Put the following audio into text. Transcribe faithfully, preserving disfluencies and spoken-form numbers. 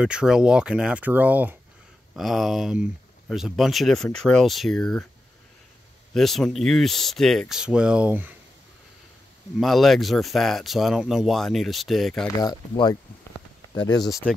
Trail walking after all. Um, there's a bunch of different trails here. This one, use sticks. Well, my legs are fat, so I don't know why I need a stick. I got, like, that is a stick.